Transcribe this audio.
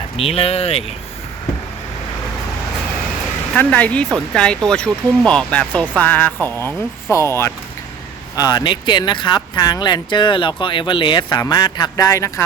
แบบนี้เลย ท่านใดที่สนใจตัวชุดหุ้มเบาะแบบโซฟาของ Ford Next Gen นะครับ ทั้ง Ranger แล้วก็ Everest สามารถทักได้นะครับ